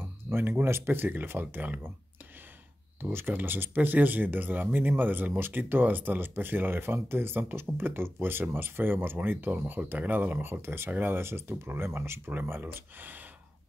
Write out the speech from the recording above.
No hay ninguna especie que le falte algo. Tú buscas las especies y desde la mínima, desde el mosquito hasta la especie del elefante, están todos completos. Puede ser más feo, más bonito, a lo mejor te agrada, a lo mejor te desagrada. Ese es tu problema, no es el problema de los